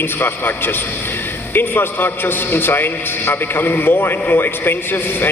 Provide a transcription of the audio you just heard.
Infrastructures. Infrastructures in science are becoming more and more expensive.